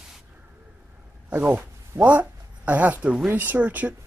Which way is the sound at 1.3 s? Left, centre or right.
Right.